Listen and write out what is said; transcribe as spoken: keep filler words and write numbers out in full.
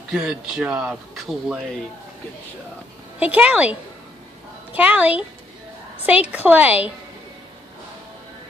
Good job, Clay. Good job. Hey, Callie. Callie. Say Clay.